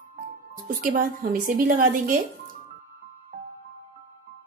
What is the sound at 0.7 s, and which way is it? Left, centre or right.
Speech, right.